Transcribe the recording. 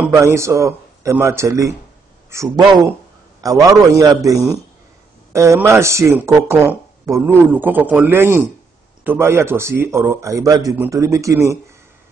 Ń bá yín sọ, ẹ máa tẹ̀lé. Ṣùgbọ́n o, àwa rọ̀ yín, a bẹ̀ yín, ẹ má ṣe nǹkan kan pẹ̀lú olùkọ́ kankan lẹ́yìn tó bá yàtọ̀ sí ọ̀rọ̀ Àyíbájúgun, torí pé kí ni.